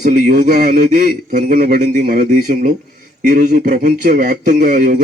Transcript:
అసలు యోగా అనేది కనుగొనబడింది మన దేశంలో. ఈరోజు ప్రపంచ వ్యాప్తంగా యోగా.